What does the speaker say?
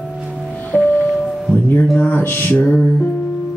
When you're not sure.